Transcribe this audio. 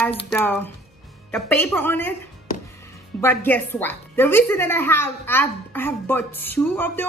Has the paper on it. But guess what? The reason that I have bought two of the